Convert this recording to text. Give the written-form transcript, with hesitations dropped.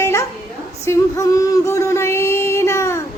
సింహంబునునైనా.